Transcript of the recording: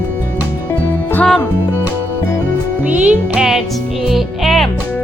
Pham, PHAM.